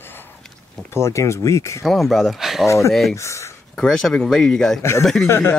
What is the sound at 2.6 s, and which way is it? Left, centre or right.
Speech, left.